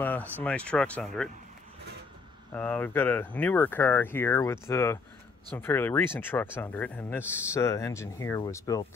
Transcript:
Some nice trucks under it. We've got a newer car here with some fairly recent trucks under it, and this engine here was built